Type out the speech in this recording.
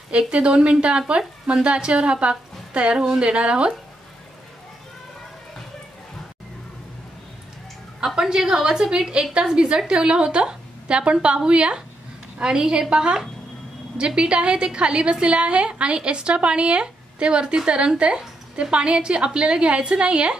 1 ते 2 मिनिटं आपण मंद आचेवर हा पाक तयार होऊन देणार आहोत. आपण जे गव्हाचं पीठ 1 तास भिजत ठेवलं होतं ते आपण पाहूया. आणि हे पहा, जे पीठ आहे ते खाली बसलेलं आहे आणि एक्स्ट्रा पाणी आहे ते वरती तरंगतंय. ते पाणी याची आपल्याला घ्यायचं नाहीये.